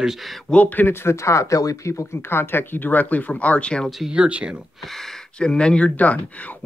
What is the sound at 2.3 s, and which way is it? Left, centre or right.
Speech, left.